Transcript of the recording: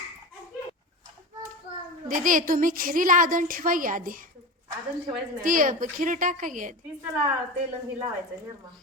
दीदी, तुम्ही खिरीला आदन ठेवा की आधी. आदन ठेवायचं नाही. ती खीर टाका की आधी. तीच त्याला तेल ही लावायचं निरमा.